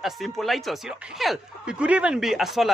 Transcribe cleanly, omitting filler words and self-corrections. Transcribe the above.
A simple light source. You know, hell, it could even be a solar.